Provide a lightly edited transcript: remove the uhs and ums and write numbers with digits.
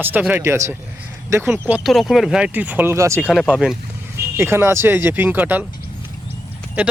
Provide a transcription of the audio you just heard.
5টা ভ্যারাইটি আছে। দেখুন কত রকমের ভ্যারাইটির ফল গাছ এখানে পাবেন। এখানে আছে এই যে পিঙ্ক কাঁঠাল। এটা।